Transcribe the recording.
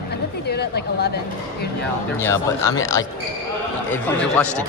I thought they do it at like 11 usually. Yeah, but I mean, like, if you watch the